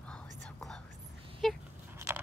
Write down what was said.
Oh, so close. Here.